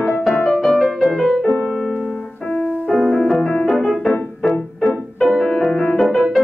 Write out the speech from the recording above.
(no speech)